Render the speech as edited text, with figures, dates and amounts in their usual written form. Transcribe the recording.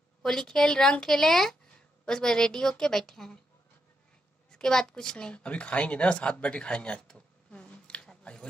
होली खेल रंग खेले हैं, बस रेडी होके बैठे हैं, इसके बाद कुछ नहीं। अभी खाएंगे ना, साथ बैठे खाएंगे आज तो।